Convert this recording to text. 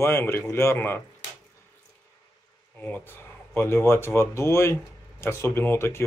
Регулярно вот, поливать водой, особенно вот такие.